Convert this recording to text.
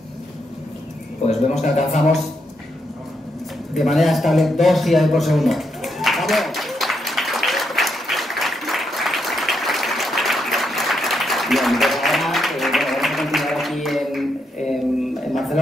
Pues vemos que alcanzamos de manera estable 2 gigabits por segundo. ¡Vamos! Bien, pues ahora bueno, vamos a continuar aquí en Barcelona.